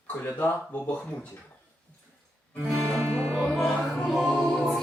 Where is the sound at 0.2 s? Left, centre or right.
Left.